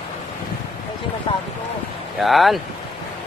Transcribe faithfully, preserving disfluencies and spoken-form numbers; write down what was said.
Ay, sinasabi ko. Yan.